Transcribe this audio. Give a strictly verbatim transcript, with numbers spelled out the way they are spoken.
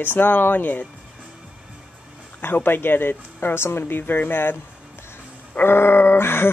It's not on yet. I hope I get it, or else I'm gonna be very mad.